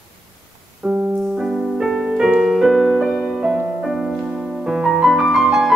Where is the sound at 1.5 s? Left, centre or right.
Centre.